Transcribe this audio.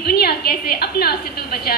दुनिया कैसे अपना अस्तित्व बचाए।